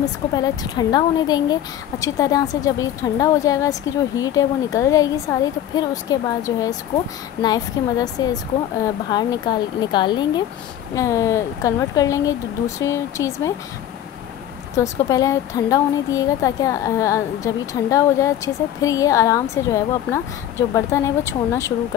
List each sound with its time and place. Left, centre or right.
0.0 s speech: centre
14.8 s speech: centre